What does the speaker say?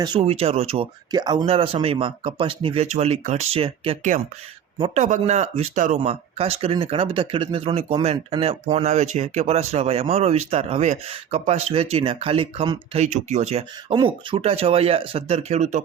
શું વિચારો છો કે આવનારા સમયમાં કપાસની વેચવાલી ઘટશે કે કેમ? મોટાભાગના વિસ્તારોમાં ખાસ કરીને ઘણા બધા ખેડૂત મિત્રોની કોમેન્ટ અને ફોન આવે છે કે પરાશરાભાઈ, અમારો વિસ્તાર હવે કપાસ વેચીને ખાલી ખમ થઈ ચૂક્યો છે. અમુક છૂટાછવાયા સદ્ધર ખેડૂતો.